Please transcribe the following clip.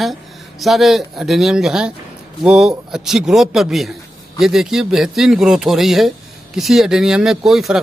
सारे एडेनियम जो हैं वो अच्छी ग्रोथ पर भी हैं। ये देखिए बेहतरीन ग्रोथ हो रही है, किसी एडेनियम में कोई फ़र्क।